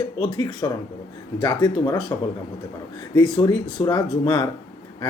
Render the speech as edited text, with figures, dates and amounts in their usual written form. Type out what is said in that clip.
অধিক স্মরণ করো, যাতে তোমরা সফলকাম হতে পারো। এই সূরা জুমার।